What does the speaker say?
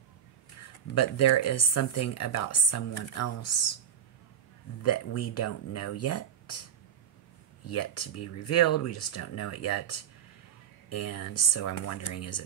But there is something about someone else that we don't know yet, yet to be revealed. We just don't know it yet. And so I'm wondering, is it